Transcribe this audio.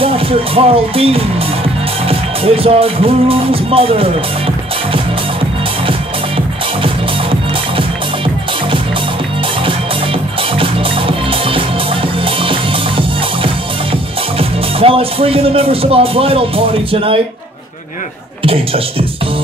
Dr. Carl Bean is our groom's mother. Now let's bring in the members of our bridal party tonight. You can't touch this.